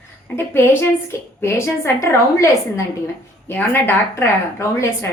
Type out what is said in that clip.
అంటే పేషెంట్స్ అంటే రౌండ్లు వేసిందంటే ఈమె. ఏమన్నా డాక్టర్ రౌండ్లు వేసి?